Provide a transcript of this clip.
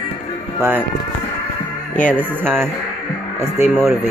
But yeah, this is how I stay motivated.